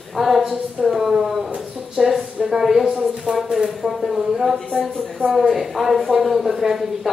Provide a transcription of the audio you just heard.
Are acest succes de care eu sunt foarte, foarte mândră, pentru că are foarte multă creativitate.